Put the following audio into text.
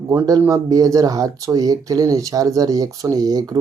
ગોંડલમાં 2701થી લઈને 4101.